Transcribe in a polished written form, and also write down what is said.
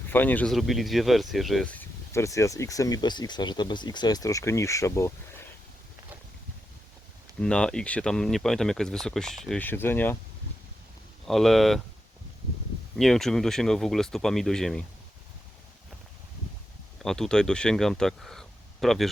Fajnie, że zrobili dwie wersje, że jest wersja z X-em i bez X-a, że ta bez X-a jest troszkę niższa, bo na X-ie tam nie pamiętam, jaka jest wysokość siedzenia, ale nie wiem, czy bym dosięgał w ogóle stopami do ziemi. A tutaj dosięgam tak prawie.